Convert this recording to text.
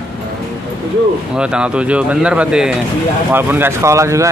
7. Oh, tanggal 7 bener berarti. Walaupun nggak sekolah juga.